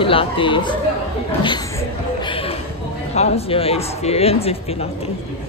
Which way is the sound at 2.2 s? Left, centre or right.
Centre.